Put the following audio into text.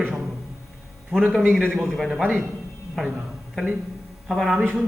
সম্ভব? ফোনে তো আমি ইংরেজি বলতে পারি না, পারি? পারি না। তাহলে আবার আমি শুনছি।